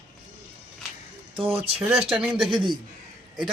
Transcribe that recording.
তো ছেড়ে স্ট্যান্ডিং দেখিয়ে দিই। এটা।